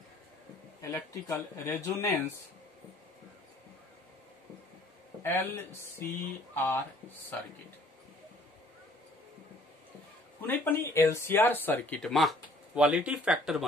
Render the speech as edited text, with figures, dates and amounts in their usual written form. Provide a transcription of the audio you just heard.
Electrical resonance LCR circuit. कुनै पनि LCR सर्किटमा quality factor.